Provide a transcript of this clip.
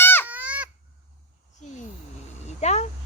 시작.